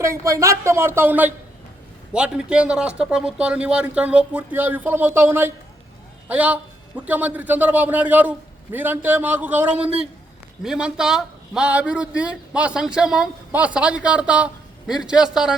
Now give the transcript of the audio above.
పై నాట్యమాడుతూ ఉన్నాయి. వాటిని కేంద్ర రాష్ట్ర ప్రభుత్వాలు నివారించడంలో పూర్తిగా విఫలమవుతూ ఉన్నాయి. అయ్యా ముఖ్యమంత్రి చంద్రబాబు నాయుడు గారు, మీరంటే మాకు గౌరవం ఉంది. మేమంతా మా అభివృద్ధి, మా సంక్షేమం, మా సాధికారత మీరు చేస్తారని.